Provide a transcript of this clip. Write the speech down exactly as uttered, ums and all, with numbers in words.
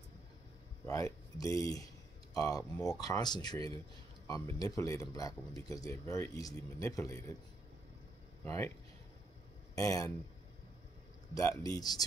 right? They are more concentrated on manipulating black women because they're very easily manipulated, right? And that leads to